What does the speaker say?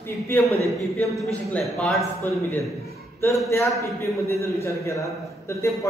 PPM मध्ये, PPM तुम्ही शिकलाय, parts per million, तर त्या PPM मध्ये जर विचार केला तर ते.